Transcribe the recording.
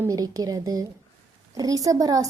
இருக்கிறது. ரிஷபராசி.